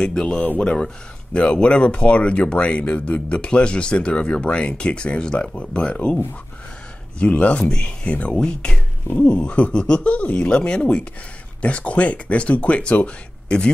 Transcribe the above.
Amygdala, whatever part of your brain, the pleasure center of your brain kicks in. It's just like, but ooh, you love me in a week. Ooh, you love me in a week. That's quick. That's too quick. So if you